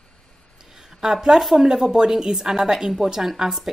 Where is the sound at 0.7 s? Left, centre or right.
Centre.